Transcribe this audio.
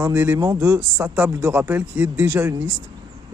Un élément de sa table de rappel qui est déjà une liste.